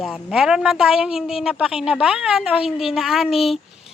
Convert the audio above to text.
Meron man tayong hindi napakinabangan o hindi na ani.